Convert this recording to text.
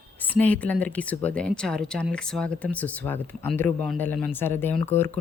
స్నేహితులందరికీ శుభోదయం. చారు ఛానల్కి స్వాగతం, సుస్వాగతం. అందరూ బాగుండాలని మనసారా దేవుని కోరుకుంటూ.